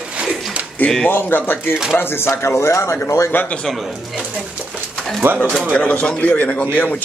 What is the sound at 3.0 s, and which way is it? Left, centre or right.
Speech, left.